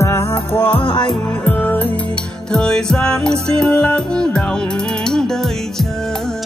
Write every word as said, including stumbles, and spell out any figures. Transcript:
Xa quá anh ơi, thời gian xin lắng đọng đợi chờ.